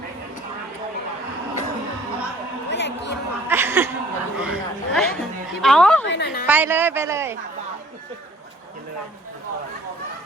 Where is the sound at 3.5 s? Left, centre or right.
Centre.